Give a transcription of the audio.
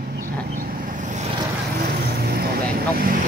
Màu vàng nóc.